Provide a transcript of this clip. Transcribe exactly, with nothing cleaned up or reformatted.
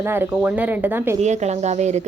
தான் இருக்குது. ஒன்று ரெண்டு தான் பெரிய கிழங்காவே இருக்குது.